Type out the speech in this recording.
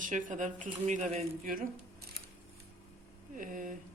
Kaşığı kadar tuzumu ilave ediyorum.